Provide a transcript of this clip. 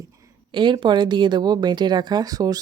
এরপরে দিয়ে দেবো বেটে রাখা সর্ষে।